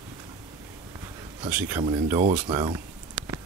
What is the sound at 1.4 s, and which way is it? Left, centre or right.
Speech, centre.